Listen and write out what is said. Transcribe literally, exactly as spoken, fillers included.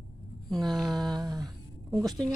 Nga kung gusto niyo.